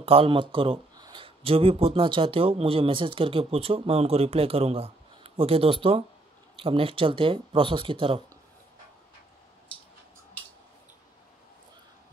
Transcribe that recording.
Call मत करो। जो भी पूछना चाहते हो मुझे मैसेज करके पूछो, मैं उनको रिप्लाई करूँगा। ओके दोस्तों, अब नेक्स्ट चलते हैं प्रोसेस की तरफ।